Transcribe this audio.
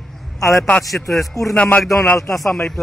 Ale patrzcie, to jest kurna McDonald's na samej plaży.